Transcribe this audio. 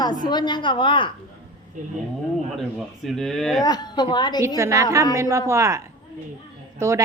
ศูนย์หยังก็ว่า โอ้บ่ได้บอกสิเล เออว่าได้ ปริศนาธรรมแม่นว่าพ่อ ตัวใด